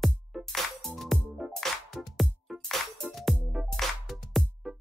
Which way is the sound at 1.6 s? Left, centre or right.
Centre.